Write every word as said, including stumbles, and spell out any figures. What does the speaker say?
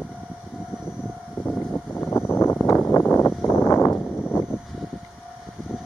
(no speech)